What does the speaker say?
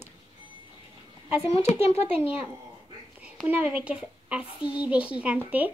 Hace mucho tiempo tenía una bebé que es así de gigante.